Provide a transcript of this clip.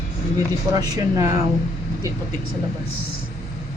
Hindi dekorasyon na puti-puti sa labas.